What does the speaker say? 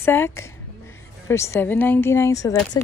Sack for $7.99, so that's a